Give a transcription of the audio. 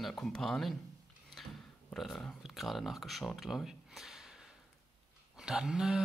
Kumpanin. Oder da wird gerade nachgeschaut, glaube ich. Und dann.